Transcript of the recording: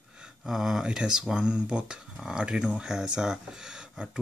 It has one, both Arduino has a